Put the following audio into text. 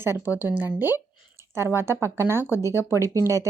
సరిపోతుందండి. తర్వాత పక్కన కొద్దిగా పొడిపిండి అయితే.